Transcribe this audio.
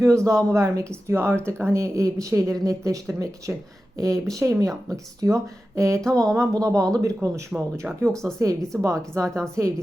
Gözdağı mı vermek istiyor artık, hani bir şeyleri netleştirmek için bir şey mi yapmak istiyor? Tamamen buna bağlı bir konuşma olacak. Yoksa sevgisi baki, zaten sevgisi.